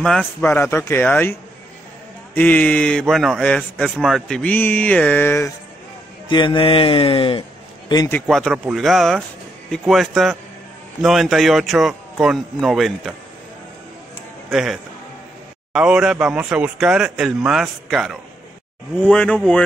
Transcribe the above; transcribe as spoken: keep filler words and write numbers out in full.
Más barato que hay. Y bueno, es Smart T V, es, tiene veinticuatro pulgadas y cuesta noventa y ocho con noventa. Es esta. Ahora vamos a buscar el más caro. Bueno, bueno.